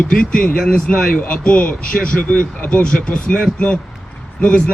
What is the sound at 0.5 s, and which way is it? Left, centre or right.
Speech, centre.